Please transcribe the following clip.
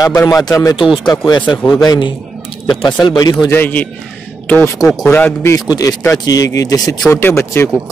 बराबर मात्रा में तो उसका कोई असर होगा ही नहीं। जब फसल बड़ी हो जाएगी तो उसको खुराक भी कुछ एक्स्ट्रा चाहिएगी। जैसे छोटे बच्चे को।